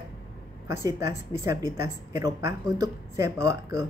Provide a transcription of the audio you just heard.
Fasilitas Disabilitas Eropa untuk saya bawa ke